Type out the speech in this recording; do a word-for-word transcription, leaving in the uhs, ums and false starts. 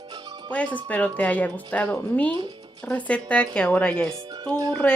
Pues espero te haya gustado mi receta, que ahora ya es tu receta.